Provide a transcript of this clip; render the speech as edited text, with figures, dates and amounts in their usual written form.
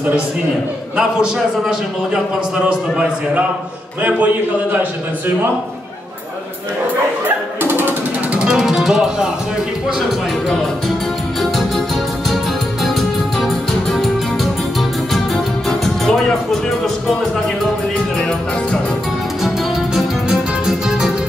Старостіння. На фуршет за наших молодят пан староста 20 грам. Ми поїхали далі, танцюємо. Хто так, хто який кошик має право? Хто як ходив до школи, так і робить літери, я вам так скажу.